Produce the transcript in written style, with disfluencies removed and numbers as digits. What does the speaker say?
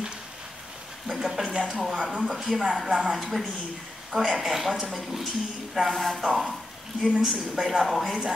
เหมือนกับปริญญาโทค่ะร่วมกับที่มารามาธิบดี ก็แอบว่าจะมาอยู่ที่รามาต่อ ยื่นหนังสือใบลาออกให้อาจารย์